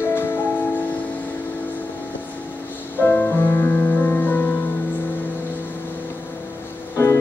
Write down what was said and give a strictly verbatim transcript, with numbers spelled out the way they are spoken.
(no speech)